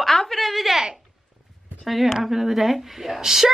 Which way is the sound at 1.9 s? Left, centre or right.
Centre.